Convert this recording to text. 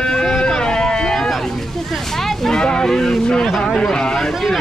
意大利面还有。